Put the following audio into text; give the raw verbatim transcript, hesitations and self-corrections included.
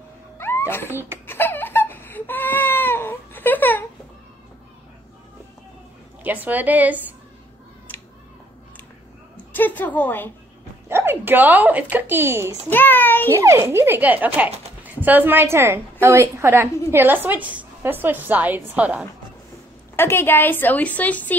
Don't peek. Guess what it is? Chips Ahoy. There we go. It's cookies. Yay! Yeah, you did good. Okay. So it's my turn. Oh wait, hold on. Here, let's switch. Let's switch sides. Hold on. Okay, guys. So we switched.